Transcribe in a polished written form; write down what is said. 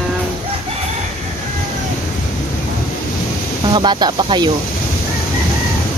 Mga bata pa kayo.